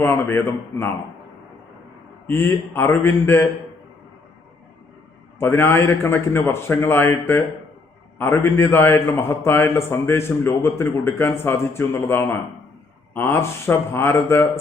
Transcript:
അറിവാണ് വേദം എന്നാണ്. ഈ അറിവിന്റെ പതിനായിരക്കണക്കിന് വർഷങ്ങളായിട്ട് അറിവിന്റേതായിട്ടുള്ള മഹത്തായിട്ടുള്ള സന്ദേശം ലോകത്തിന് കൊടുക്കാൻ സാധിച്ചു എന്നുള്ളതാണ് ആർഷഭാരത.